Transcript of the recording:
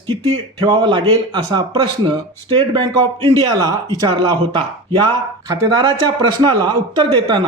किती ठेवावा लागेल असा प्रश्न state bank of इंडियाला विचारला होता. या खातेदाराच्या प्रश्नाला उत्तर देताना.